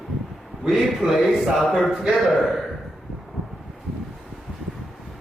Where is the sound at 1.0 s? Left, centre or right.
Centre.